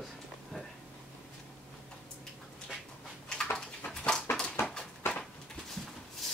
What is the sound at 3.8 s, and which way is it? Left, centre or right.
Dog, left.